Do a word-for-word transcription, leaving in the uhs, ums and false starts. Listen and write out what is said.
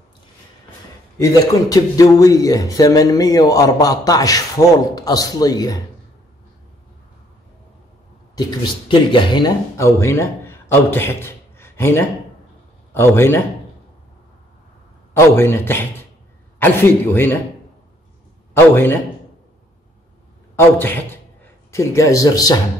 إذا كنت بدوية ثمانمية وأربعة عشر فولت أصلية، تكبس تلقى هنا أو هنا أو تحت، هنا أو هنا أو هنا تحت على الفيديو، هنا أو هنا أو تحت، تلقى زر سهم.